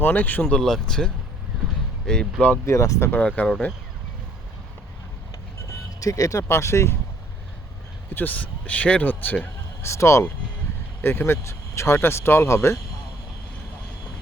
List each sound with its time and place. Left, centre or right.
0.0 s speech: left
0.6 s speech: centre
2.6 s speech: left
3.1 s speech: centre
5.6 s speech: left
8.1 s speech: left
9.8 s speech: left